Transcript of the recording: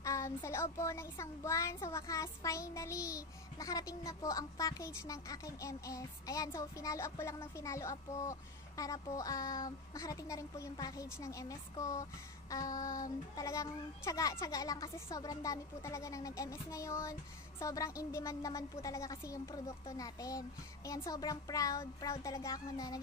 Sa loob po ng isang buwan, sa wakas, finally, nakarating na po ang package ng aking MS. Ayan, so finalo up po lang ng finalo up po para po makarating na rin po yung package ng MS ko. Talagang tiyaga-tiyaga lang kasi sobrang dami po talaga ng nag-MS ngayon. Sobrang in demand naman po talaga kasi yung produkto natin. Ayan, sobrang proud, proud talaga ako na.